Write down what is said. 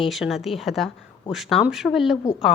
ಗಣೇಶನ ದೇಹದ ಉಷ್ಣಾಂಶವೆಲ್ಲವೂ.